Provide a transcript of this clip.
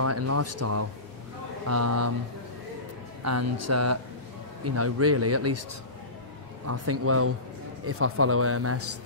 And lifestyle. You know, really, at least I think, well, if I follow OMS,